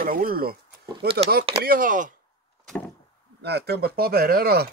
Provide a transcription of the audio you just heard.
Ole hullu. Võtad hakkliha, näed, tõmbad paberi ära.